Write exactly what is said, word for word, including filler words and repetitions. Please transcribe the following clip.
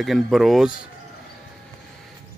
लेकिन बरोज़।